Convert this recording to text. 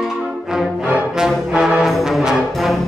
(no speech)